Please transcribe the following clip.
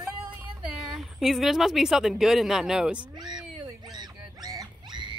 Really in there. There must be something good in that nose. Really, really good in there.